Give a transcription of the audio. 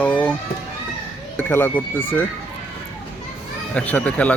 খেলা করতেছে, একসাথে খেলা।